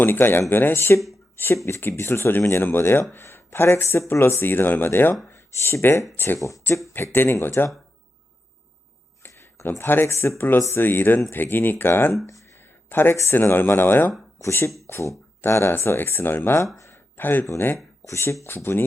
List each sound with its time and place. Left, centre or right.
0.0 s speech: left
9.2 s a sound: left
9.6 s speech: left
10.8 s speech: left
12.3 s a sound: left
12.5 s a sound: left
13.3 s speech: left
14.3 s speech: left
16.7 s a sound: left
17.2 s speech: left
18.0 s speech: left
18.4 s speech: left